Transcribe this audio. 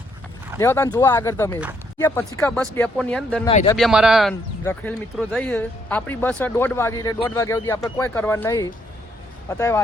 લેવા તને જોવા આગળ તમે. પછી કા બસ ડેપોની અંદર ના બે મારા રખડેલ મિત્રો જઈએ. આપણી બસ 1:30 વાગે, એટલે 1:30 વાગ્યા સુધી આપણે કોઈ કરવાનું નહીં અત્યારે.